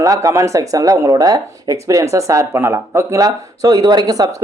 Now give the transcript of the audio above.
Comment செக்ஷனில் உங்களோட எக்ஸ்பீரியன்ஸை ஷேர் பண்ணலாம். ஓகேங்களா? ஸோ இது வரைக்கும் சப்ஸ்கிரைப்.